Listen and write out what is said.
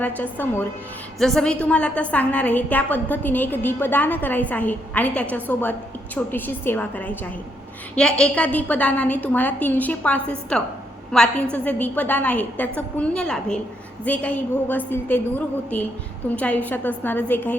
समोर जसं मी तुम्हाला आता सांगणार आहे त्या पद्धतीने एक दीपदान करायचं आहे आणि त्याच्यासोबत एक छोटीशी सेवा करायची आहे. या एका दीपदानाने तुम्हाला 365 वातींचं जे दीपदान आहे त्याचं पुण्य लाभेल. जे काही भोग असतील ते दूर होतील. तुमच्या आयुष्यात असणारं जे काही